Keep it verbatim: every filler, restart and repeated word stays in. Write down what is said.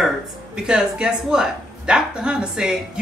Because guess what? Doctor Hunter said